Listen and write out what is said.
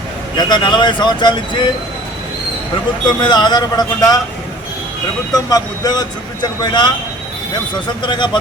గత 40 సంవత్సరాల నుంచి ప్రభుత్వం మీద ఆధారపడకుండా, ప్రభుత్వం మాకు ఉద్యోగాలు చూపించకపోయినా మేము స్వతంత్రంగా.